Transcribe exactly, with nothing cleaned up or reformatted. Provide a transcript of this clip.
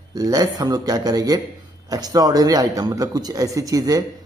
Less हम लोग क्या करेंगे, extra ordinary item, मतलब कुछ ऐसी चीजें।